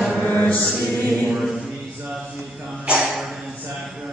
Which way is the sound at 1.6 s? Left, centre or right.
Centre.